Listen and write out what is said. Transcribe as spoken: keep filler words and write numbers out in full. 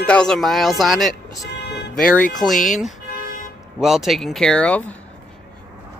thousand miles on it. Very clean, well taken care of.